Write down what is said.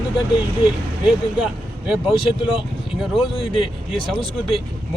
ఎందుకంటే ఇది రేపు భవిష్యత్తులో ఇంకా రోజు ఇది ఈ సంస్కృతి.